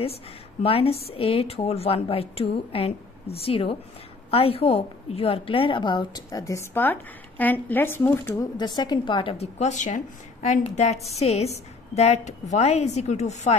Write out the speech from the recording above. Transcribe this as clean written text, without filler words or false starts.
Minus 8 whole 1 by 2 and 0. I hope you are clear about this part, and let's move to the second part of the question, and that says that y is equal to 5.